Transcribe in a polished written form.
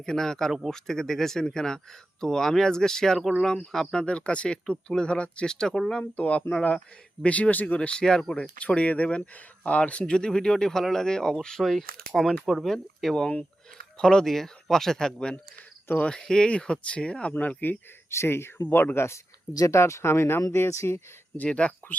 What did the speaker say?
কিনা, কারো পোস্ট থেকে দেখেছেন কিনা। তো আমি আজকে শেয়ার করলাম, আপনাদের কাছে একটু তুলে ধরার চেষ্টা করলাম। তো আপনারা বেশি বেশি করে শেয়ার করে ছড়িয়ে দেবেন। আর যদি ভিডিওটি ভালো লাগে অবশ্যই কমেন্ট করবেন এবং ফলো দিয়ে পাশে থাকবেন। তো এই হচ্ছে আপনার কি সেই বটগাছ, যেটার আমি নাম দিয়েছি যে রাক্ষস।